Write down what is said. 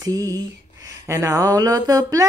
And all of the